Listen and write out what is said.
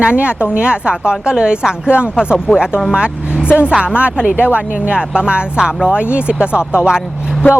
นั้นเนี่ยตรงนี้สหกรณ์ก็เลยสั่งเครื่องผสมปุ๋ยอัตโนมัติ ซึ่งสามารถผลิตได้วันหนึ่งเนี่ยประมาณ 320 กระสอบต่อวัน เพื่อ